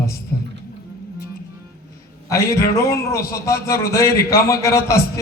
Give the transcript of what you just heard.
असतं. आई रडून स्वतःच हृदय रिकाम करत असते.